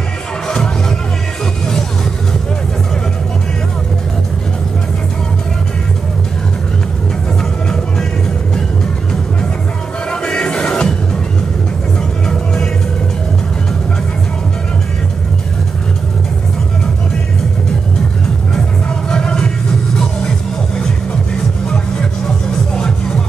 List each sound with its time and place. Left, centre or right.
0.5 s music: centre
10.2 s music: centre
19.0 s music: centre
22.8 s music: centre